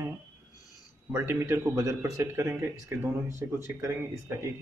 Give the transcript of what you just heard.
Multimeter को buzzer पर set करेंगे, इसके दोनों हिस्से को चेक करेंगे। इसका एक